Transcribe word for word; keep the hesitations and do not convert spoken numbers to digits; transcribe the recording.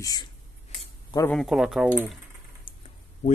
Agora vamos colocar o, o